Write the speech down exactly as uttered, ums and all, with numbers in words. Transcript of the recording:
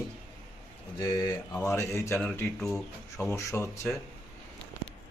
যে আমার এই চ্যানেলটি একটু সমস্যা হচ্ছে।